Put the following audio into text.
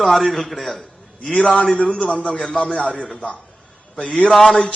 ஆரியர்கள் கிடையாது. ஈரானிலிருந்து வந்தவங்க எல்லாமே ஆரியர்கள் தான். இப்ப ஈரானை